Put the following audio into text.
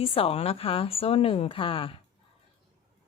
ที่สองนะคะ โซ่หนึ่งค่ะ